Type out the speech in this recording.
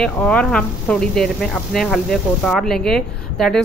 और हम थोड़ी देर में अपने हलवे को उतार लेंगे। That is.